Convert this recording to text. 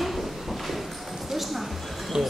Слышно?